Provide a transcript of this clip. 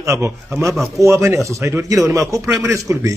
Abu amma ba kowa bane a society, wata wani ma ko primary school bai.